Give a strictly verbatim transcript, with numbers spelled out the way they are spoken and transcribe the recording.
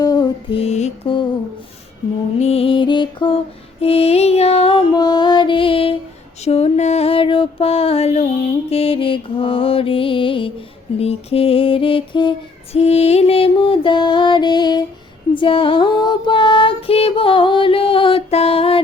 থেকো, মনে রেখো এই আমারে, সোনার পালঙ্কের ঘরে লিখে রেখেছিলে মুদারে, যাও পাখি বলো তার।